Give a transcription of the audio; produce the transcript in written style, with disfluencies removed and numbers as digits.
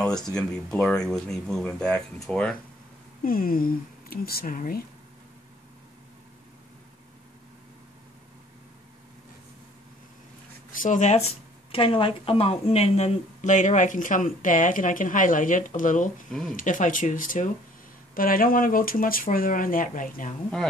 This is going to be blurry with me moving back and forth. I'm sorry. So that's kind of like a mountain, and then later I can come back and I can highlight it a little if I choose to. But I don't want to go too much further on that right now.